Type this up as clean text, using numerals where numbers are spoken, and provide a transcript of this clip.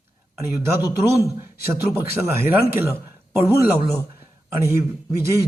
आणि युद्धात उतरून शत्रुपक्षाला हैराण केलं, पळवून लावलं आणि ही विजयी.